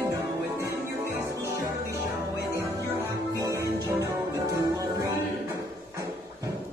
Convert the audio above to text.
Know it, then your face will surely show it. If you're happy and you know it, do all three.